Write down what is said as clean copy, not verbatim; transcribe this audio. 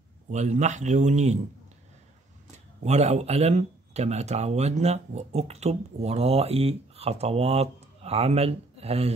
والمحزونين. ورقة وقلم كما تعودنا، واكتب ورائي خطوات عمل هذا.